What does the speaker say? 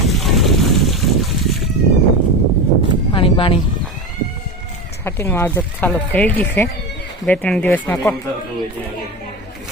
પાણી બાણી છાટીનું માવજત ચાલુ થઈ ગઈ છે 2-3 દિવસમાં.